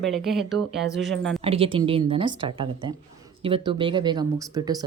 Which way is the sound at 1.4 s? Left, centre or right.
Centre.